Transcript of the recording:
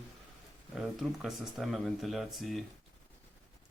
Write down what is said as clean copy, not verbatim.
Трубка системи вентиляції.